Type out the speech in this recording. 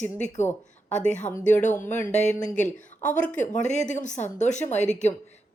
ചിന്തിക്കൂ. അതെ, ഹംദയുടെ ഉമ്മ ഉണ്ടായിരുന്നെങ്കിൽ അവർക്ക് വളരെയധികം സന്തോഷമായിരിക്കും.